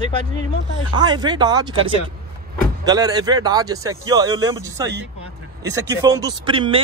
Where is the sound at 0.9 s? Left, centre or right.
Centre.